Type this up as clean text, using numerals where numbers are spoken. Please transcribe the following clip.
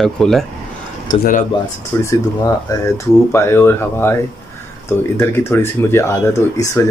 खोला है तो ज़रा बाहर से थोड़ी सी धुआं धूप आए और हवा आए, तो इधर की थोड़ी सी मुझे आदत हो इस वजह।